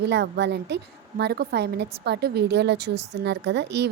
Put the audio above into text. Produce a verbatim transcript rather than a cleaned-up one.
అవ్వాలంటే మరొక five minutes పాటు వీడియోలో చూస్తున్నారు కదా, ఈ.